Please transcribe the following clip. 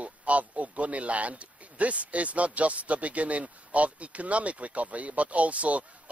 Of Ogoniland, this is not just the beginning of economic recovery, but also